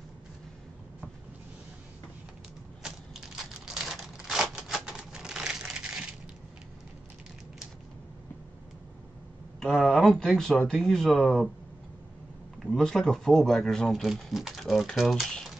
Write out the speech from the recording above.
I don't think so. I think he's a looks like a fullback or something. Kels.